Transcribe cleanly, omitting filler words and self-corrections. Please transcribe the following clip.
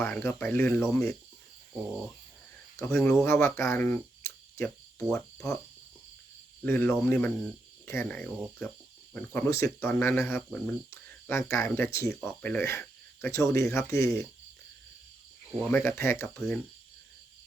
านก็ไปลื่นล้มอีก โอ้ ก็เพิ่งรู้ครับว่าการเจ็บปวดเพราะ ลื่นล้มนี่มันแค่ไหนโอ้เกือบเหมือนความรู้สึกตอนนั้นนะครับ เหมือนมันร่างกายมันจะฉีกออกไปเลย ก็โชคดีครับที่ หัวไม่กระแทกกับพื้น